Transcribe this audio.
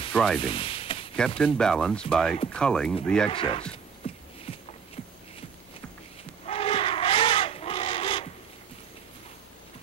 Thriving, kept in balance by culling the excess.